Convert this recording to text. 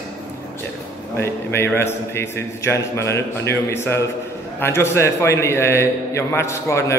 Yeah. May he rest in peace. He's a gentleman, I knew him myself. And just finally, your match squad now.